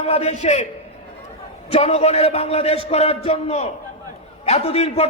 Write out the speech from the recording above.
বাংলাদেশে জনগণের বাংলাদেশ করার জন্য এতদিন।